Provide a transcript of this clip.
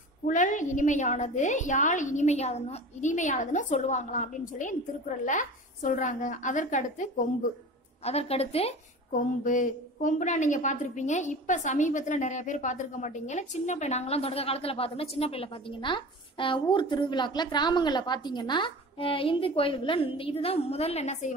குழல் இனிமையானது யாழ் இனிமையானதுன்னு சொல்லுவாங்களாம் அப்படின்னு சொல்லி இந்த திருக்குறள்ல சொல்றாங்க. அதற்கடுத்து கொம்பு. அதற்கடுத்து கொம்பு. கொம்புனா நீங்க பார்த்திருப்பீங்க. இப்ப சமீபத்துல நிறைய பேர் பார்த்திருக்க மாட்டீங்க. இல்ல சின்ன பிள்ளை, நாங்கெல்லாம் தொடக்க காலத்துல பார்த்தோம்னா சின்ன பிள்ளைல பாத்தீங்கன்னா ஊர் திருவிழாக்கள் கிராமங்கள்ல பாத்தீங்கன்னா இந்து கோயில்கள்ல இதுதான் முதல்ல என்ன செய்வாங்க.